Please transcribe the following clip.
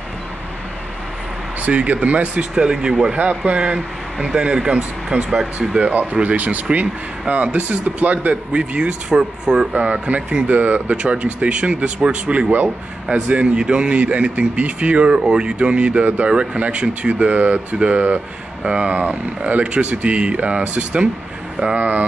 So you get the message telling you what happened, and then it comes back to the authorization screen. This is the plug that we've used for connecting the charging station. This works really well, as in you don't need anything beefier, or you don't need a direct connection to the electricity system.